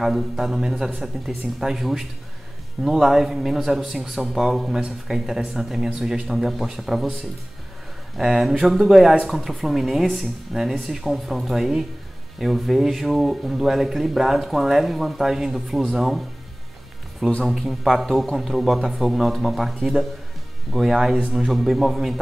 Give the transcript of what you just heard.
Tá no menos 0,75, tá justo. No live, menos 0,5 São Paulo, começa a ficar interessante a minha sugestão de aposta para vocês. No jogo do Goiás contra o Fluminense, né, nesse confronto aí, eu vejo um duelo equilibrado com a leve vantagem do Fluzão. Fluzão que empatou contra o Botafogo na última partida. Goiás num jogo bem movimentado.